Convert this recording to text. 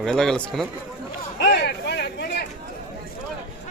వీడియోలో కలుసుకుందాం.